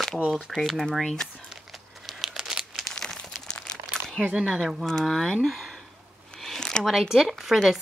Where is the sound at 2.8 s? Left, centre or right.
Centre.